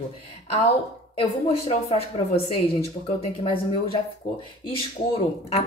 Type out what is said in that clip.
Eu vou mostrar o frasco pra vocês, gente, porque eu tenho que, mas o meu já ficou escuro. A